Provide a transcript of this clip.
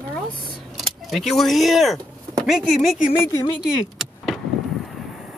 Girls? Mickey, we're here! Mickey, Mickey, Mickey, Mickey!